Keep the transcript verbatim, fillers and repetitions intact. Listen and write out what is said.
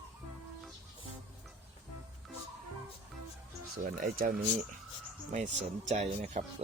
ส่วนไอ้เจ้านี้ ไม่สนใจนะครับ